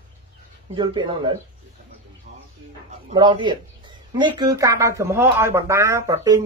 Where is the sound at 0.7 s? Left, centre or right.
Centre.